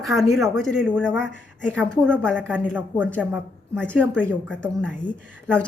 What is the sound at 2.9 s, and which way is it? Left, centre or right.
Speech, centre.